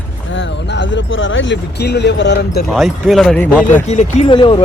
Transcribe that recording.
ஒன்னா அதுல போறாரா இல்ல இப்ப கீழ் வழியா போறாரான்னு தெரியல. வாய்ப்பே இல்லடா டேய் மாப்பிள. கீழே கீழ் வழியா ஒரு.